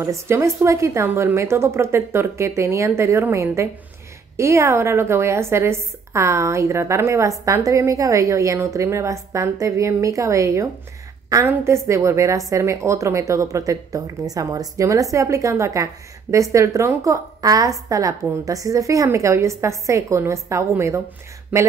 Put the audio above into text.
Yo me estuve quitando el método protector que tenía anteriormente y ahora lo que voy a hacer es a hidratarme bastante bien mi cabello y a nutrirme bastante bien mi cabello antes de volver a hacerme otro método protector, mis amores. Yo me lo estoy aplicando acá desde el tronco hasta la punta. Si se fijan, mi cabello está seco, no está húmedo. Me lo